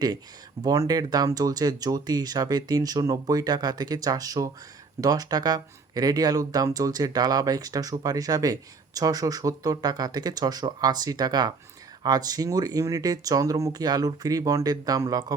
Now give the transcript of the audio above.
বন্ডের দাম চলছে জ্যোতি হিসাবে 390 টাকা থেকে 410 টাকা। রেডি আলুর দাম চলছে ডালা বা এক্সট্রা সুপার হিসাবে 670 টাকা থেকে 680 টাকা। আজ সিঙ্গুর ইউনিটে চন্দ্রমুখী আলুর ফ্রি বন্ডের দাম লক্ষ্য।